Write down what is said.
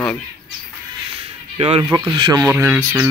هذا يا المفقس اشمرهن. بسم الله.